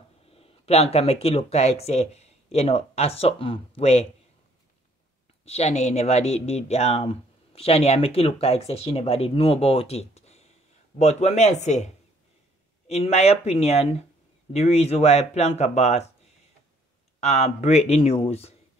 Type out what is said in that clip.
Planka make it look like say, you know, a something where Shanae never did Shanae make it look like say she never did know about it. But what may I say, in my opinion, the reason why Planka Boss break the news.